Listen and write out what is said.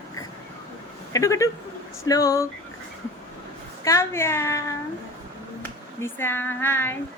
કટુ કટુ, શ્લોક, કાવ્યા, દિશા, હાય.